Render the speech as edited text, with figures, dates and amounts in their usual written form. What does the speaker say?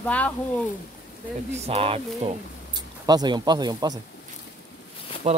Bajo. Exacto. Pase, John, pase, John, pase. Para.